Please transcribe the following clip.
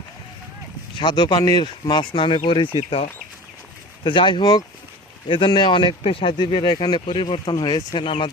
স্বাদু পানির মাছ নামে পরিচিত। তো যাই হোক, এজন্য অনেক পেশাজীবীরা এখানে পরিবর্তন হয়েছেন আমাদের।